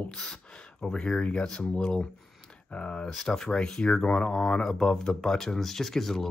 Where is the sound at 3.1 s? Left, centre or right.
Centre.